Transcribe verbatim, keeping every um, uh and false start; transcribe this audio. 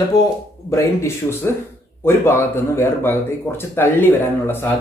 ചിലപ്പോൾ brain tissues ഒരു ഭാഗത്തു നിന്ന് വേറൊരു ഭാഗത്തേക്ക് കുറച്ച് തള്ളി വരാനുള്ള സാധ്യത.